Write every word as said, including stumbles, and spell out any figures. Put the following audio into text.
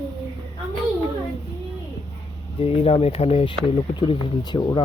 যে ইরাম এখানে এসে লুকোচুরি খেলছে ওরা।